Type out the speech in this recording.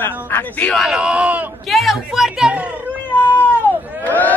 ¡Actívalo! ¡Quiero un fuerte ruido!